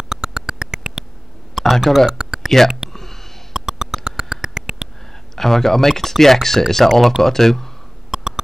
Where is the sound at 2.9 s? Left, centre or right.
Centre.